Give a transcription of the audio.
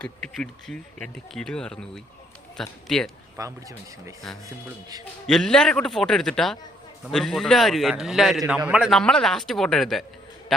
കെട്ടിപ്പിടിച്ച് എന്റെ കിളി പറന്നുപോയി സത്യ. പാമ്പ് പിടിച്ച മനുഷ്യൻ, സിമ്പിൾ മനുഷ്യൻ. എല്ലാരെ കൊണ്ട് ഫോട്ടോ എടുത്തിട്ടാ. നമ്മള് photo എല്ലാരും എടുത്തു. എല്ലാരും നമ്മളെ ലാസ്റ്റ് ഫോട്ടോ എടുത്തേ.